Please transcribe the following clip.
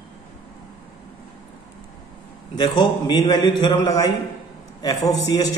देखो mean value theorem लगाई, F of C S।